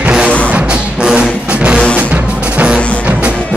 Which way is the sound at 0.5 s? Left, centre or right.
Right.